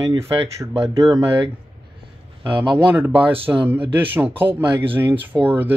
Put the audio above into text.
Manufactured by Duramag. I wanted to buy some additional Colt magazines for